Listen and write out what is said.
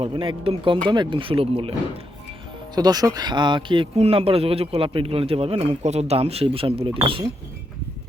পারবেন একদম কম দামে, একদম সুলভ মূল্যে। তো দর্শক, কি কোন নাম্বারে যোগাযোগ করলে আপনি ইটগুলো নিতে পারবেন এবং কত দাম সেই বিষয়ে আমি বলে দিচ্ছি।